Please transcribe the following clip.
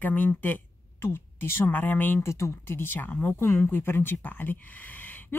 Praticamente tutti, sommariamente tutti, diciamo, o comunque i principali.